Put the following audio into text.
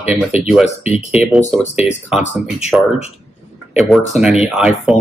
In with a USB cable so it stays constantly charged. It works on any iPhone.